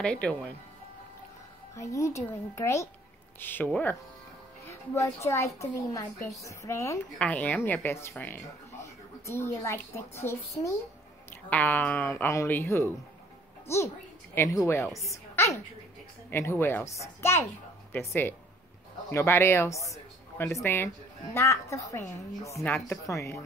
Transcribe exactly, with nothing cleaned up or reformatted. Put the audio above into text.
They doing? Are you doing great? Sure. Would you like to be my best friend? I am your best friend. Do you like to kiss me? Um, only who? You. And who else? Annie. And who else? Daddy. That's it. Nobody else. Understand? Not the friends. Not the friends.